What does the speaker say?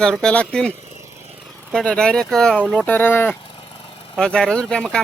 रुपया लागतील तर डायरेक्ट लोटर 1000 रुपया मग काम.